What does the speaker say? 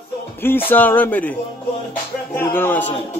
Peace and remedy. You know what I'm saying?